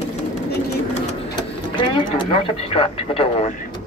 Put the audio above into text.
Thank you. Please do not obstruct the doors.